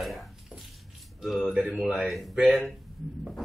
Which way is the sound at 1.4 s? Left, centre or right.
Right.